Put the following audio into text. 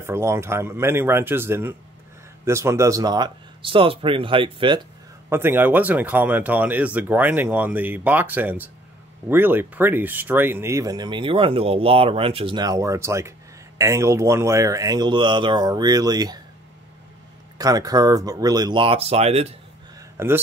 For a long time. Many wrenches didn't. This one does not. Still has a pretty tight fit. One thing I was going to comment on is the grinding on the box ends. Really pretty straight and even. I mean, you run into a lot of wrenches now where it's like angled one way or angled the other or really kind of curved but really lopsided. And this